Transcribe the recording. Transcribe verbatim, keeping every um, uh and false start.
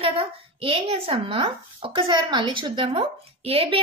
కదా. ఏం చేసామ్మా ఒక్కసారి మళ్ళీ చూద్దాము. ఏబి.